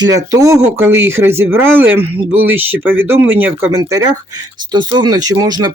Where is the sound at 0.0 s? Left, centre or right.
Centre.